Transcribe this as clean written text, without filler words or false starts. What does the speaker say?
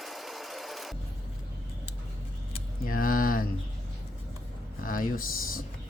Yan. Ayos.